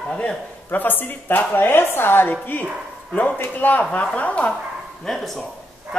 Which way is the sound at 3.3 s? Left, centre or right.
Left.